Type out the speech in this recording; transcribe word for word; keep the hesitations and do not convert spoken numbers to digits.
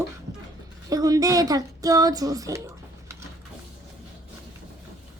세 군데 닦여주세요.